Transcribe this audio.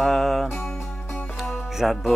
J'aborde.